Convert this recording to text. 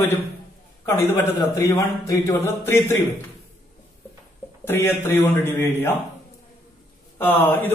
പറ്റും? കാരണം ഇത് പറ്റത്തില്ല. 3 1 3 2 പറ്റില്ല, 3 3 പറ്റും. 3 3 കൊണ്ട് ഡിവൈഡ് ചെയ്യാം. ഇത്.